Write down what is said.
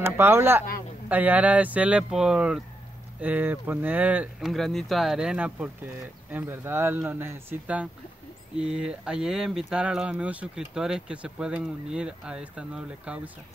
Ana Paula, ahí agradecerle por poner un granito de arena, porque en verdad lo necesitan. Y allí invitar a los amigos suscriptores que se pueden unir a esta noble causa.